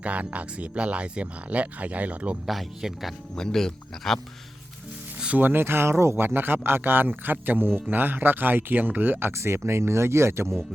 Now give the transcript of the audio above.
การอักเสบละลายเสมหะและขยายหลอดลมได้เช่นกันเหมือนเดิมนะครับ ส่วนในทางโรคหวัดนะครับ อาการคัดจมูกนะระคายเคืองหรืออักเสบในเนื้อเยื่อจมูก